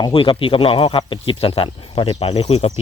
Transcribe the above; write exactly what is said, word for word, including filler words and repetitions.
คุยกับพี่กับน้องเขาครับเป็นคลิปสั้นๆพอได้ปากได้คุยกับพี่